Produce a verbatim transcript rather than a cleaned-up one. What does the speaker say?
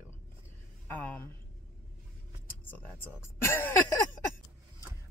Um, so that sucks.